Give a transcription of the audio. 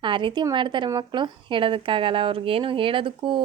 ಆ ರೀತಿ ಮಾಡ್ತಾರೆ ಮಕ್ಕಳು, ಹೇಳೋದಕ್ಕಾಗಲ್ಲ ಅವ್ರಿಗೇನು ಹೇಳೋದಕ್ಕೂ.